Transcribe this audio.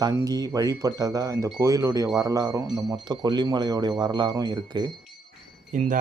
தங்கி வழிபட்டதாக இந்த கோயிலுடைய வரலாறும் இந்த மொத்த கொல்லிமலையோடைய வரலாறும் இருக்குது. இந்த